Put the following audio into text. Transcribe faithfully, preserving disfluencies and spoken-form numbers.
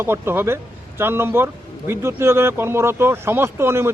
করতে হবে। চার নম্বর, বিদ্যুৎ নিগমে কর্মরত সমস্ত অনিয়মিত।